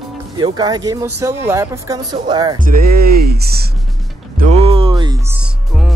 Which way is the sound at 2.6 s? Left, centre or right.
Right.